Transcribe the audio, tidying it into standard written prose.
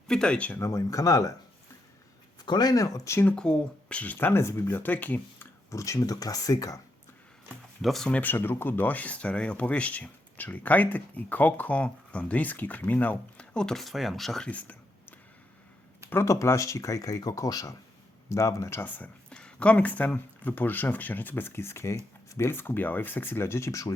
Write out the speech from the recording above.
Witajcie na moim kanale. W kolejnym odcinku Przeczytany z biblioteki wrócimy do klasyka. Do w sumie przedruku dość starej opowieści, czyli Kajtek i Koko, londyński kryminał autorstwa Janusza Christy. Protoplaści Kajka i Kokosza. Dawne czasy. Komiks ten wypożyczyłem w Książnicy Beskidzkiej w Bielsku Białej w sekcji dla dzieci przy ulicy.